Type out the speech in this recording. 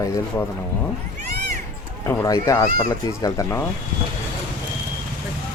బయలుదేరిపోతున్నాము. ఇప్పుడు అయితే హాస్పిటల్కి తీసుకెళ్తున్నాం.